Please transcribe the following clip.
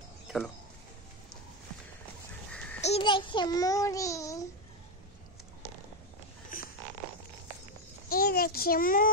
चलो। ये देखिए मूली, ये देखिए।